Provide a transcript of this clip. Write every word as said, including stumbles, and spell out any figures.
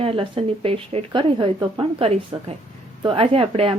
લસણની paste add કરવી હોય તો પણ કરી શકાય. તો આજે આપણે આ